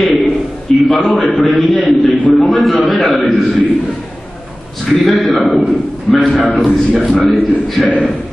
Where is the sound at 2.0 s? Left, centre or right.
Left.